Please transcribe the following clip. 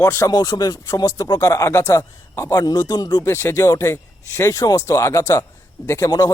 বর্ষা মৌসুমে সমস্ত প্রকার আগাছা আবার নতুন রূপে সেজে ওঠে। সেই সমস্ত আগাছা দেখে মনে।